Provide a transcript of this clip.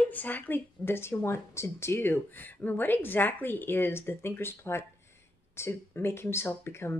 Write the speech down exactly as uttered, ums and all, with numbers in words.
Exactly does he want to do? I mean, what exactly is the Thinker's plot to make himself become